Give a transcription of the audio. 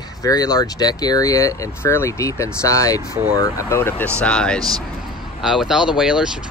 Very large deck area and fairly deep inside for a boat of this size. With all the Whalers for